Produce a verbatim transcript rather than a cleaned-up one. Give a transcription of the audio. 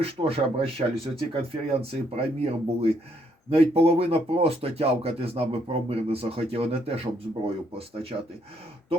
Ж теж обращались, оці конференції про мир були. Навіть половина просто тявкати з нами про мир не захотіла, не те, щоб зброю постачати.